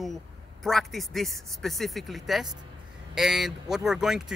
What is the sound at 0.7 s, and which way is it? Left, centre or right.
Speech, centre.